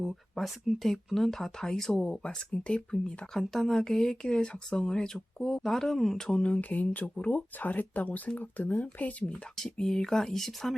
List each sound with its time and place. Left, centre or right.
0.0 s speech: centre
6.3 s speech: left
9.2 s speech: centre